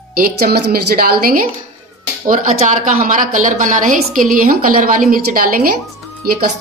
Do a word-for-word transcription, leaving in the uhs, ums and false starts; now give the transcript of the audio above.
एक चम्मच मिर्च डाल देंगे। और अचार का हमारा कलर बना रहे इसके लिए हम कलर वाली मिर्च डालेंगे। ये कस्तूरी।